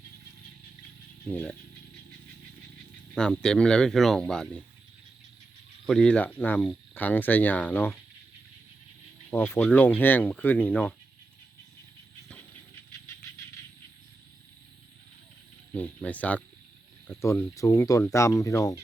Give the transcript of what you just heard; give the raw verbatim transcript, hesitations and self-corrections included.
นี่แหละ น้ำเต็มแล้วพี่น้องบาดนี้ พอดีละน้ำขังใส่หญ้าเนาะ พอฝนลงแห้งเมื่อคืนนี้เนาะ นี่ไม้สัก ก็ต้นสูงต้นต่ำพี่น้อง